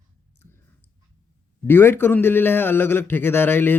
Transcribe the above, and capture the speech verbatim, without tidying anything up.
Divide करून दिलेले आहे अलग अलग ठेकेदाराले.